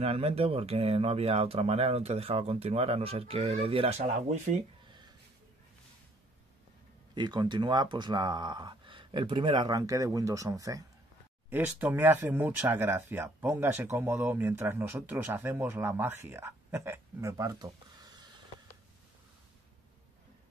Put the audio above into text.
Finalmente, porque no había otra manera, no te dejaba continuar a no ser que le dieras a la wifi. Y continúa pues el primer arranque de Windows 11. Esto me hace mucha gracia. Póngase cómodo mientras nosotros hacemos la magia. Me parto.